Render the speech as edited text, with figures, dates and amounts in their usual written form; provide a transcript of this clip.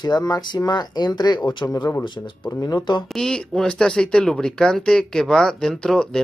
Máxima entre 8000 revoluciones por minuto. Y este aceite lubricante que va dentro de